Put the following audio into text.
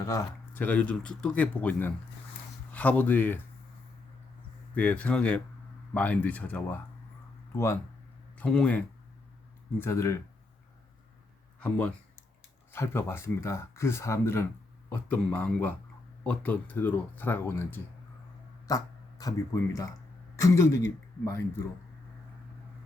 제가 요즘 뜨게 보고 있는 하버드의 생각의 마인드 저자와 또한 성공의 인사들을 한번 살펴봤습니다. 그 사람들은 어떤 마음과 어떤 태도로 살아가고 있는지 딱 답이 보입니다. 긍정적인 마인드로.